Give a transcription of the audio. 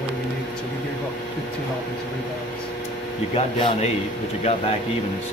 Way we needed to. We gave up 15 offensive rebounds. You got down 8, but you got back even.